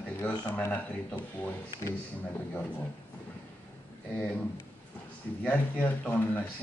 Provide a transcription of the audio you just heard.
Τελειώσω με ένα τρίτο που έχει σχέση με τον Γιώργο. Στη διάρκεια των